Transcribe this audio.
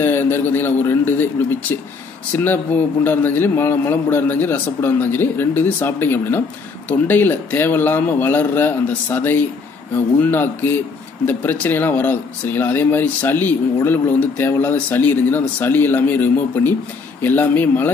இந்த இருக்கு பார்த்தீங்களா, ஒரு ரெண்டு இது இப்படி பிச்சு, சின்ன புண்டாக இருந்தாலும் சரி, மலம் புண்டாக இருந்தாலும் சரி, ரசப்புண்டாக இருந்தாலும் சரி, ரெண்டு இது சாப்பிட்டீங்க அப்படின்னா தொண்டையில் தேவையில்லாமல் வளர்ற அந்த சதை, உள்நாக்கு இந்த பிரச்சனையெல்லாம் வராது, சரிங்களா? அதே மாதிரி சளி, உங்கள் உடலுக்குள்ள வந்து தேவையில்லாத சளி இருந்துச்சுன்னா அந்த சளி எல்லாமே ரிமூவ் பண்ணி எல்லாமே மல.